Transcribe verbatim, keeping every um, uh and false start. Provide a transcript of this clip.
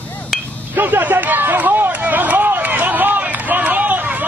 Go, Dante! Run hard! Run hard! Run hard! Run hard!